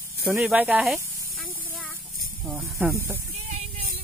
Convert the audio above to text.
सुनी बाई का है?